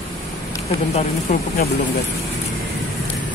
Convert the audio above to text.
Sebentar, ini kerupuknya belum guys.